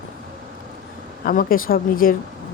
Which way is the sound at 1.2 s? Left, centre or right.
Left.